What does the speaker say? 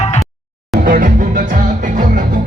అడుగున జాతి కొరకు.